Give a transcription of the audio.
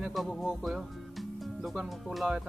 Ko abu Ho ko yo dukan ko khulawe.